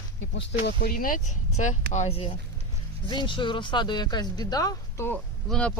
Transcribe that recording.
І пустила корінець, це Азія. З іншою розсадою якась біда, то вона.